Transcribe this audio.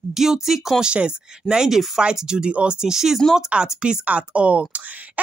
Guilty conscience na im dey fight Judy Austin. She is not at peace at all.